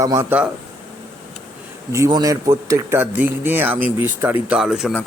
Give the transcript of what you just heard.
মাতা জীবনের প্রত্যেকটা দিক নিয়ে আমি বিস্তারিত আলোচনা।